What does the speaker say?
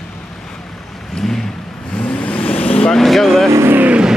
Back we go there.